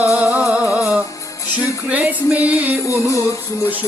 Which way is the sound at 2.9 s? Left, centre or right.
Left.